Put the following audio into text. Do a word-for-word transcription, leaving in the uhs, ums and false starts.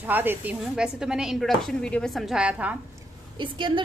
समझा देती हूँ, वैसे तो मैंने इंट्रोडक्शन वीडियो में समझाया था। इसके अंदर।